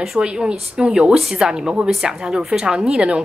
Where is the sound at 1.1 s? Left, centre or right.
Centre.